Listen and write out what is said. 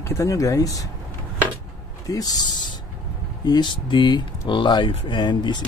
Kita nyo guys, this is the life and this